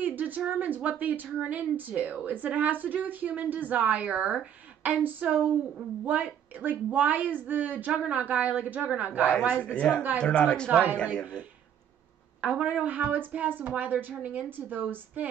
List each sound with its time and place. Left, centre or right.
0.0 s a sound: right
0.5 s a woman's voice: right
9.7 s speech: centre
10.7 s a woman's voice: right
12.4 s a woman's voice: right